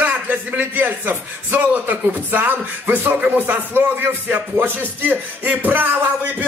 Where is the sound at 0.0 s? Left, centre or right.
Right.